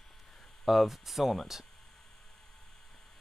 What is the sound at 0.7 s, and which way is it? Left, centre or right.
Speech, centre.